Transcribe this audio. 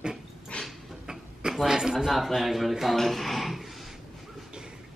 I'm not planning on going to college.